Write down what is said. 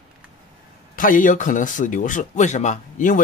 它也有可能是牛市。为什么？因为。